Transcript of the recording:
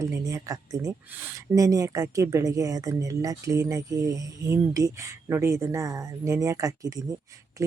ನೆನೆಯೋಕೆ ಹಾಕ್ತೀನಿ. ನೆನೆಯೋಕೆ ಹಾಕಿ ಬೆಳಗ್ಗೆ ಅದನ್ನೆಲ್ಲ ಕ್ಲೀನಾಗಿ ಹಿಂಡಿ ನೋಡಿ, ಇದನ್ನು ನೆನೆಯೋಕೆ ಹಾಕಿದ್ದೀನಿ.